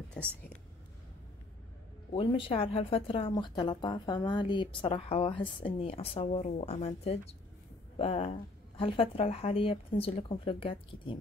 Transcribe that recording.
والتسهيل. والمشاعر هالفترة مختلطة، فما لي بصراحة واهس إني أصور وأمنتج، فهالفترة الحالية بتنزل لكم فلوقات قديمة.